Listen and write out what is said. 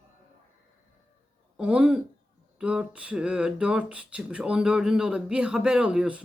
14 4 çıkmış. 14'ünde olabilir. Bir haber alıyorsunuz.